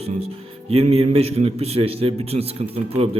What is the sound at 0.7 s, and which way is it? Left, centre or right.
A man's voice, right.